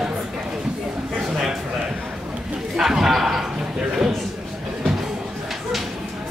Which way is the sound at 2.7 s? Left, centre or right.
Centre.